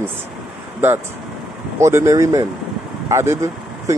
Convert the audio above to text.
That ordinary men added things.